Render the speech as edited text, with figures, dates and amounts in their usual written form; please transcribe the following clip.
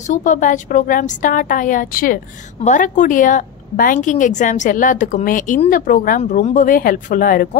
Super batch program start ஆயாச்சு. வரக்கூடிய banking exams எல்லாத்துக்குமே இந்த ப்ரோக்ராம் ரொம்பவே ஹெல்ப்ஃபுல்லாக இருக்கும்.